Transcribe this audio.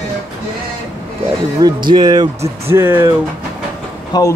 Got the Riddell. Hold.